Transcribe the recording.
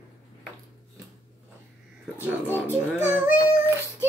Put that on there.